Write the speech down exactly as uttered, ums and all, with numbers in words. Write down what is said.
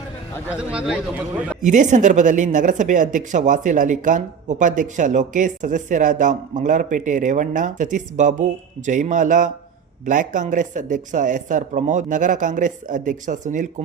ಇದೇ ಸಂದರ್ಭದಲ್ಲಿ ನಗರಸಭೆ ಅಧ್ಯಕ್ಷ ವಾಸಿಲ್ ಅಲಿಖಾನ್, ಉಪಾಧ್ಯಕ್ಷ ಲೋಕೇಶ್, ಸದಸ್ಯರಾದ ಮಂಗಳವಾರಪೇಟೆ ರೇವಣ್ಣ, ಸತೀಶ್ ಬಾಬು, ಜಯಮಾಲಾ, ಬ್ಲಾಕ್ ಕಾಂಗ್ರೆಸ್ ಅಧ್ಯಕ್ಷ ಎಸ್ಆರ್ ಪ್ರಮೋದ್, ನಗರ ಕಾಂಗ್ರೆಸ್ ಅಧ್ಯಕ್ಷ ಸುನೀಲ್ ಕುಮಾರ್.